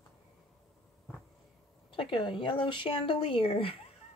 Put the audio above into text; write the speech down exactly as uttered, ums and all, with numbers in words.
It's like a yellow chandelier.